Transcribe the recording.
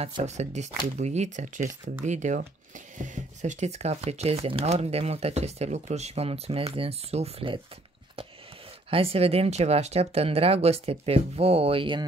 Sau să distribuiți acest video. Să știți că apreciez enorm de mult aceste lucruri și vă mulțumesc din suflet. Hai să vedem ce vă așteaptă în dragoste pe voi în